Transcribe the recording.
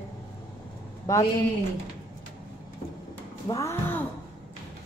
Bathroom. Wow.